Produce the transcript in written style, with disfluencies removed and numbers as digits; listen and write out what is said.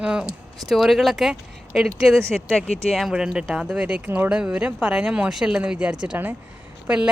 സ്റ്റോറികളൊക്കെ edit ചെയ്ത് സെറ്റാക്കിയിട്ട് ഞാൻ വിടണ്ട കേട്ടോ. അതുവരേക്കും നിങ്ങളോട് വിവരം പറയാൻ മോശമല്ലെന്ന് വിചാരിച്ചിട്ടാണ്. അപ്പോൾ.